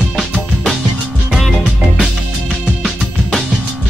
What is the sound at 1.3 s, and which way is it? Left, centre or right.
Music, centre.